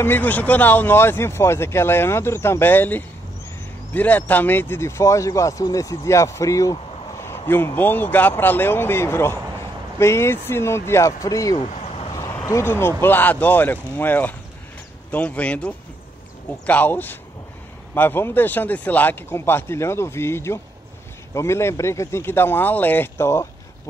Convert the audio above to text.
Amigos do canal Nós em Foz, aqui é Leandro Tambelli, diretamente de Foz do Iguaçu, nesse dia frio e um bom lugar para ler um livro. Pense num dia frio, tudo nublado, olha como é, ó. Estão vendo o caos? Mas vamos deixando esse like, compartilhando o vídeo. Eu me lembrei que eu tinha que dar um alerta, ó.